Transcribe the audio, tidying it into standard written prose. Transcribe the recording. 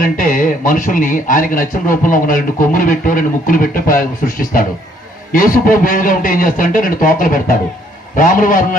అంటే మనుషుల్ని ఆయనకి నచ్చిన రూపంలో ఉన్న రెండు కొమ్ములు పెట్టు, రెండు ముక్కులు పెట్టు సృష్టిస్తాడు. యేసు ప్రభు వేరుగా ఉంటే ఏం చేస్తాడంటే రెండు తోకలు పెడతాడు. రాములు వారు.